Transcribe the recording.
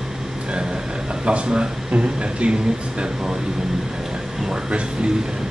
A plasma cleaning it, that will even more aggressively.